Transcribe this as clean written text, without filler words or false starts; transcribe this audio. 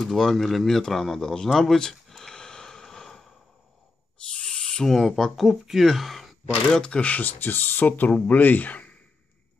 2 миллиметра она должна быть. Сумма покупки порядка 600 рублей.